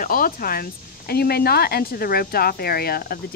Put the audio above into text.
At all times, and you may not enter the roped-off area of the